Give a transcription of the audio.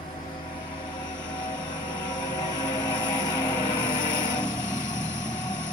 (no speech)